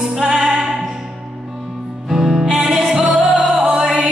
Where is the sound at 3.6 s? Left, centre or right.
Centre.